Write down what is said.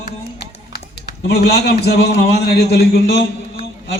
நம்ம விழா கமிட்டி சார்பாகவும் நவாந்த நடிகை தெரிவிக்கின்றோம்.